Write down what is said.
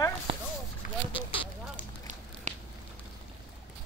No, you gotta go.